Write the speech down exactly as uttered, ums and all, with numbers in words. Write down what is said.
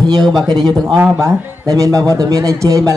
ភ្ញៀវបាទកិត្តិយសទាំងអស់បាទដែលមានបាទវត្តមានអញ្ជើញបាទ។